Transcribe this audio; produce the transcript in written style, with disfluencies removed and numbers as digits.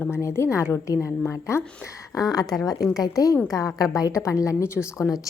అనేది నా రొటీన్ అనమాట. ఆ తర్వాత ఇంకా అక్కడ బయట పనులన్నీ చూసుకొని వచ్చి.